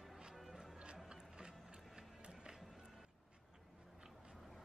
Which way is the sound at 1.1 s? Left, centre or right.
Centre.